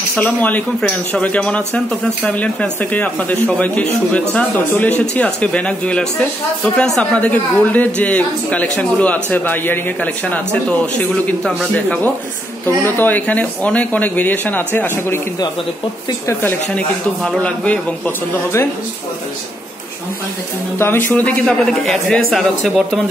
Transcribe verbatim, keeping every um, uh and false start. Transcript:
আসসালামু আলাইকুম ফ্রেন্ডস, সবাই কেমন আছেন? তো friends, family and friends থেকে আপনাদের সবাইকে শুভেচ্ছা। তো চলে এসেছি আজকে বেনাক জুয়েলার্সে। তো ফ্রেন্ডস, আপনাদেরকে গোল্ডের যে কালেকশনগুলো আছে বা ইয়ারিং এর কালেকশন আছে, তো সেগুলো কিন্তু আমরা দেখাবো। তো মূলত এখানে অনেক অনেক ভেরিয়েশন আছে, আশা করি কিন্তু আপনাদের প্রত্যেকটা কালেকশনে কিন্তু ভালো লাগবে এবং পছন্দ হবে। তো আমি শুরুতে কিন্তু আপনাদেরকে অ্যাড্রেস আর হচ্ছে বর্তমান।